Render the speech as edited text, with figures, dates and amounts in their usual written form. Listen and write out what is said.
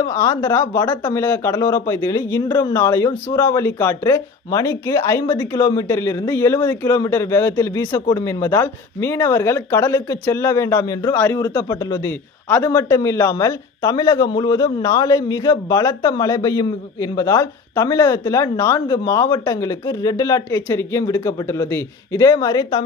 ஆந்திரா வட தமிழக கடலோர பகுதிகளில் இன்றும் நாளையும் சூறாவளி காற்று மணிக்கு 50 கிலோமீட்டரிலிருந்து 70 கிலோமீட்டர் வேகத்தில் வீசக்கூடும் என்பதால் மீனவர்கள் கடலுக்கு செல்ல வேண்டாம் என்றும் அறிவுறுத்தப்பட்டுள்ளது. அது மட்டும் இல்லாமல் தமிழகம் முழுவதும் நாளை மிக பலத்த மழை பெய்யும் என்பதால் தமிழகத்தில் 4 மாவட்டங்களுக்கு ரெட் அலர்ட் எச்சரிக்கையும் விடுக்கப்பட்டுள்ளது. இதே மாதிரி.